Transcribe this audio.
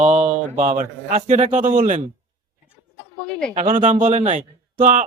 ও বাবার, আজকে এটা কত বললেন? এখনো দাম বলেন নাই তো।